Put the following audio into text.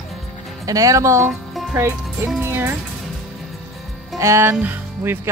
an animal crate in here, and we've